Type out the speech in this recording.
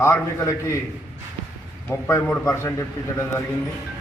కార్మికులకి 33% ఇప్పించడం జరిగింది.